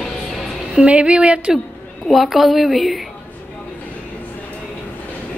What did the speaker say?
Maybe we have to walk all the way over here.